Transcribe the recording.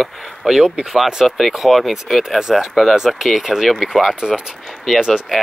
A jobbik változat pedig 35 ezer, például ez a kék, ez a jobbik változat, ugye ez az.